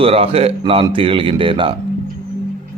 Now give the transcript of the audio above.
நான் திகழ்கின்றேனா?